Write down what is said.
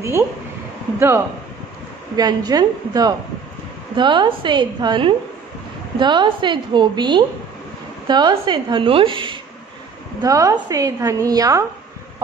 ध, व्यंजन ध। ध से धन, ध से धोबी, ध से धनुष, ध से धनिया।